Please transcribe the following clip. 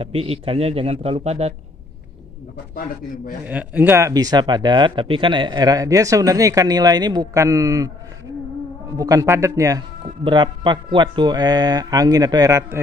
Tapi ikannya jangan terlalu padat. Padat ini, Pak, ya? Enggak bisa padat, tapi kan dia sebenarnya ikan nila ini bukan padatnya, berapa kuat tuh angin atau